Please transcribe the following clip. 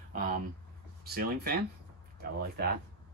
Ceiling fan, gotta like that.